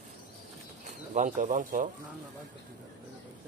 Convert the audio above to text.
বাঞ্ছ বাঞ্ছ।